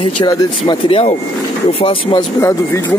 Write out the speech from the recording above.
Retirada desse material, eu faço mais um pedaço do vídeo.